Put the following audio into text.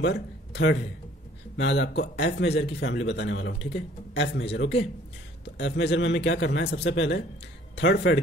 Number third है। मैं आज आपको एफ मेजर की फैमिली बताने वाला हूँ, ठीक है, F major. Okay, तो एफ मेजर में हमें क्या करना है, सबसे पहले थर्ड फ्रेट।